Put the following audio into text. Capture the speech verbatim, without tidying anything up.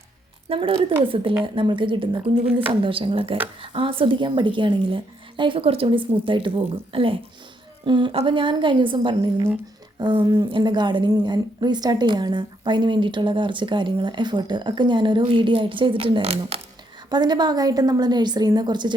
നമ്മുടെ ഒരു ദിവസത്തിൽ നമ്മൾക്ക് കിട്ടുന്ന കുഞ്ഞു കുഞ്ഞു സന്തോഷങ്ങളൊക്കെ ആസ്വദിക്കാൻ പഠിക്കുകയാണെങ്കിൽ ലൈഫ് കുറച്ചുകൂടി സ്മൂത്തായിട്ട് പോകും, അല്ലേ? അപ്പോൾ ഞാൻ കഴിഞ്ഞ ദിവസം പറഞ്ഞിരുന്നു, എന്റെ ഗാർഡനിങ് ഞാൻ റീസ്റ്റാർട്ട് ചെയ്യാണ്. അപ്പോൾ അതിന് വേണ്ടിയിട്ടുള്ള കുറച്ച് കാര്യങ്ങൾ, എഫേർട്ട് ഒക്കെ ഞാനൊരു വീഡിയോ ആയിട്ട് ചെയ്തിട്ടുണ്ടായിരുന്നു. അപ്പോൾ അതിന്റെ ഭാഗമായിട്ട് നമ്മൾ നഴ്സറിയിൽ നിന്ന് കുറച്ച്.